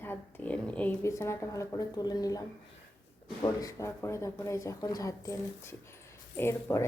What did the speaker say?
ঝাড় দিয়ে এই বিছানাটা ভালো করে তুলে নিলাম পরিষ্কার করে। তারপরে এই যে এখন ঝাড় দিয়ে নিচ্ছি। এরপরে।